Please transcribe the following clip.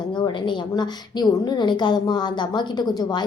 உடனே யமுனா, நீ ஒன்றும் நினைக்காதம்மா, அந்த அம்மா கிட்ட கொஞ்சம் வாய்.